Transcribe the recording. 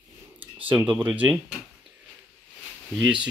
Всем добрый день. Есть.